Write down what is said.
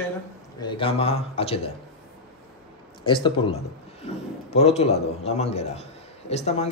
Gama HD. Esto por un lado. Por otro lado, la manguera. Esta manguera.